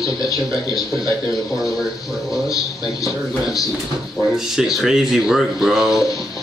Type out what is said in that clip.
Take that chair back and just put it back there in the corner where it was. Thank you, sir. Go ahead and have a seat. Shit, crazy work, bro.